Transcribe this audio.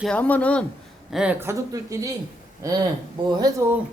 하면은 예, 가족들끼리 예, 뭐 해서.